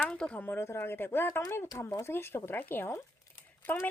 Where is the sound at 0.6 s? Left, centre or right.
Left.